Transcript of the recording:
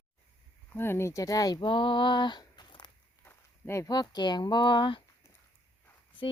มื้อนี้จะได้บ่ ได้พอแกงบ่